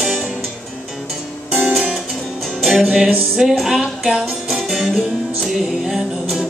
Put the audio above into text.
Well, they say I got Louisiana.